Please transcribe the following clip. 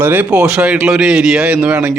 വളരെ പോഷായിട്ടുള്ള ഒരു ഏരിയ എന്ന് വേണമെങ്കിൽ.